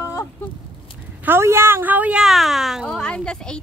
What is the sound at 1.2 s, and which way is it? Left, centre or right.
Speech, right.